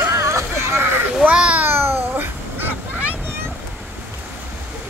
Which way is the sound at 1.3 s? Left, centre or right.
Right.